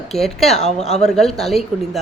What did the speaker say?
கேட்க அவர்கள் தலை குனிந்தார்கள்.